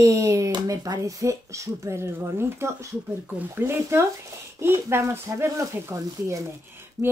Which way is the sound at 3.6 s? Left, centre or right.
Right.